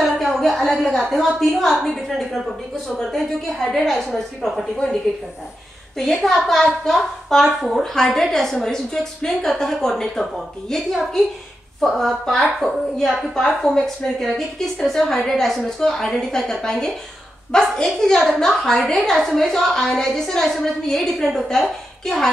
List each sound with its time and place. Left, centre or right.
0.0 s a sound: centre
1.1 s a woman's voice: centre
5.9 s a woman's voice: centre
11.8 s a woman's voice: centre